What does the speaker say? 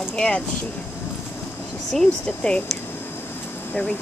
Again, she seems to think the